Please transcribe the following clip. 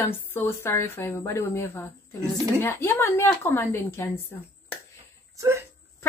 I'm so sorry for everybody weh mi ever tell you. Yeah, man, mi a come and then cancel. See?